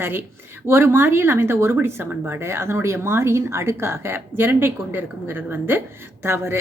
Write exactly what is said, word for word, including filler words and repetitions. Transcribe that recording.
சரி. ஒரு மாறியில் அமைந்த ஒருபடி சமன்பாடு அதனுடைய மாறியின் அடுக்காக இரண்டை கொண்டிருக்குங்கிறது வந்து தவறு.